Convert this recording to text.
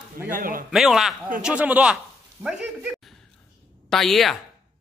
没有了，没有了，就这么多。没这个。大姨。